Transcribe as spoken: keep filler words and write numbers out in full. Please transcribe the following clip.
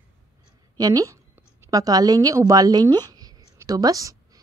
यानी पका लेंगे, उबाल लेंगे। तो बस।